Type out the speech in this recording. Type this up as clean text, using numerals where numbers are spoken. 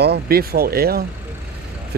BVR.